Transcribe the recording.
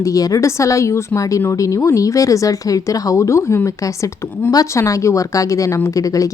ಎರಡು ಸಲ ಯೂಸ್ ಮಾಡಿ ನೋಡಿ ನೀವು, ನೀವೇ ರಿಸಲ್ಟ್ ಹೇಳ್ತೀರ, ಹೌದು, ಹ್ಯೂಮಿಕ್ ಆ್ಯಸಿಡ್ ತುಂಬ ಚೆನ್ನಾಗಿ ವರ್ಕ್ ಆಗಿದೆ ನಮ್ಮ ಗಿಡಗಳಿಗೆ.